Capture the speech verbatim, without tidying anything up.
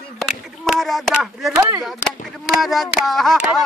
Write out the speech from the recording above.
जंकट मारा जा रे राजा, जंकट मारा जा।